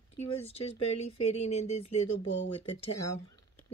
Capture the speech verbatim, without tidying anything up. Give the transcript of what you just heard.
He was just barely fitting in this little bowl with the towel.